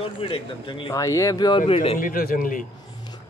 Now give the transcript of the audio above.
और ब्रीड एकदम जंगली। हाँ, ये प्योर ब्रीड है। जंगली तो जंगली।